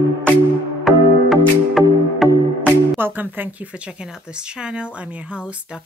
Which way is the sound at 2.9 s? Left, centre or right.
Right.